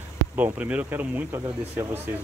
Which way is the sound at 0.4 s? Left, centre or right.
Centre.